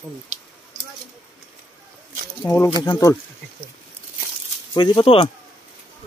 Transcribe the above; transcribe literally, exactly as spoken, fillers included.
Nahulog ng santol. Pwede pa to ah.